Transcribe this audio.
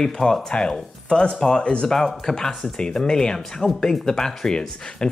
Three-part tale. First part is about capacity, the milliamps, how big the battery is. And